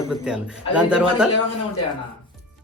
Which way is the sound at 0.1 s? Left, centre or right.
Centre.